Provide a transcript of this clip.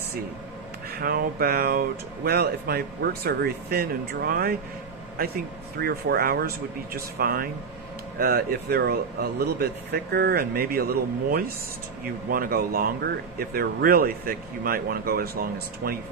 See, how about, well, if my works are very thin and dry, I think 3 or 4 hours would be just fine. If they're a little bit thicker and maybe a little moist, you'd want to go longer. If they're really thick, you might want to go as long as 24